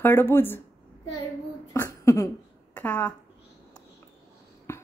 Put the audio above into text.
खडबूज. टरबूज. खा.